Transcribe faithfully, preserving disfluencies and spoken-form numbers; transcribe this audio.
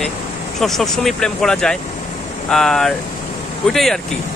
সব সবসময় প্রেম করা যায়, আর ওইটাই আর কি।